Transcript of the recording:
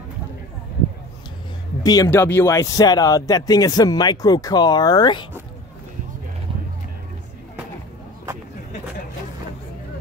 BMW Isetta, that thing is a microcar.